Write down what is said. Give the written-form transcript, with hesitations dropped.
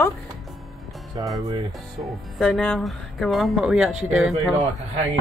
So we're sort of. So now, go on, what are we actually doing, Paul? Like a hanging.